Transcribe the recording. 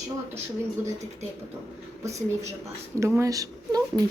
То що він буде текти потім, бо це мій вже паски. Думаєш? Ну,